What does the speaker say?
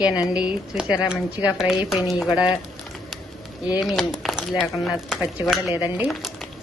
ఓకేనండి, చూసారా మంచిగా ఫ్రై అయిపోయినాయి కూడా, ఏమీ లేకుండా పచ్చి కూడా లేదండి.